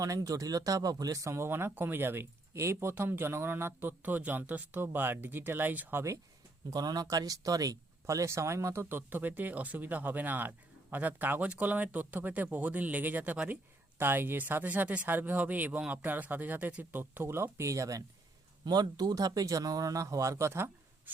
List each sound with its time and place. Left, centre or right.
0.0 s speech: right
2.9 s speech: right
6.7 s speech: right
14.0 s speech: right
17.2 s speech: right
18.6 s speech: right